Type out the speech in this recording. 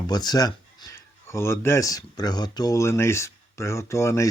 Бо це холодець приготовлений.